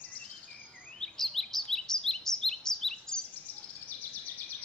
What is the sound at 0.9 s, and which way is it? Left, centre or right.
Bird vocalization, centre.